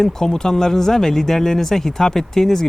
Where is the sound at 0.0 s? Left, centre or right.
Centre.